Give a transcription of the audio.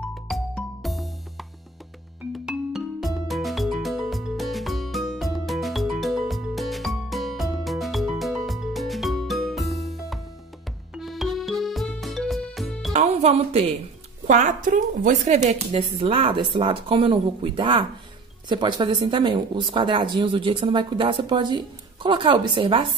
Então, vamos ter 4, vou escrever aqui desses lados, esse lado, como eu não vou cuidar, você pode fazer assim também, os quadradinhos do dia que você não vai cuidar, você pode colocar observação.